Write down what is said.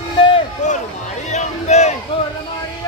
બોલ મારી અંબે. બોલ મારી.